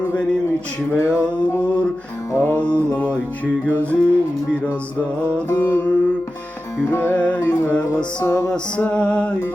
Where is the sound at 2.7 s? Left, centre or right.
Right.